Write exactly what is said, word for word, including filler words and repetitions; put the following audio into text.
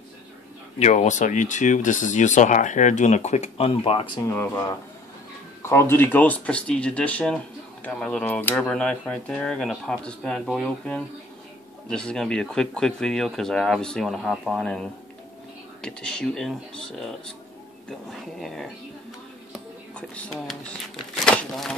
Yo, what's up YouTube? This is You So Hot here doing a quick unboxing of uh, Call of Duty Ghost Prestige Edition. Got my little Gerber knife right there. Gonna pop this bad boy open. This is gonna be a quick, quick video because I obviously want to hop on and get to shooting. So let's go here. Quick slice. Put this shit on.